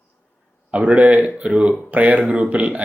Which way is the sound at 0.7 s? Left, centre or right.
Right.